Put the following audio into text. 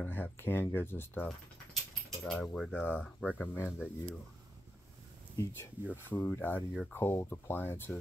Going to have canned goods and stuff, but I would recommend that you eat your food out of your cold appliances.